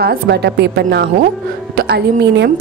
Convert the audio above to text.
पास butter paper ना हो तो एल्यूमिनियम।